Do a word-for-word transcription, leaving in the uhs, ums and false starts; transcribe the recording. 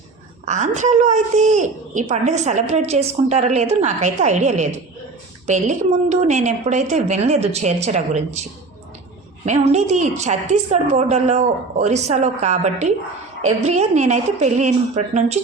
ఆంధ్రాలో అయితే ఈ పండుగ సెలబ్రేట్ చేసుకుంటారో లేదో నాకైతే ఐడియా లేదు. పెళ్ళికి ముందు నేను ఎప్పుడైతే వినలేదు చేర్చరా గురించి. మేము ఉండేది ఛత్తీస్గఢ్ బోర్డర్లో, ఒరిస్సాలో కాబట్టి ఎవ్రీ ఇయర్ నేనైతే పెళ్ళి అయినప్పటి నుంచి.